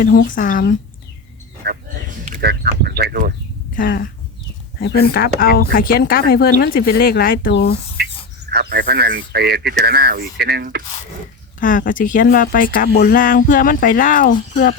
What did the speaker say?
เป็น63 ครับ มันจะกลับกันไปโลด ค่ะ ให้เพิ่นกลับเอาค่ะเขียนกลับให้เพิ่นมันสิเป็นเลขหลายตัว ครับให้เพิ่นนั่นไปพิจารณาเอาอีกเทื่อนึง ค่ะ ก็สิเขียนว่าไปกลับบนล่างเพื่อมันไปเล่าวเพื่อ